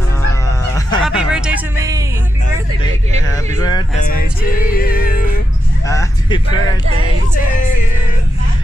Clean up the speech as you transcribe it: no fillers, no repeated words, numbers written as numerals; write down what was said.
Happy birthday to me! Happy birthday to you. Happy birthday to you.